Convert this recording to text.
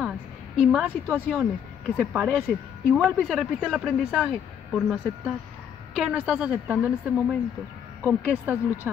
Y más situaciones que se parecen y vuelve y se repite el aprendizaje por no aceptar. ¿Qué no estás aceptando en este momento? ¿Con qué estás luchando?